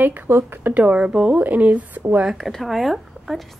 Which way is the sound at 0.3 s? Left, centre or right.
Right.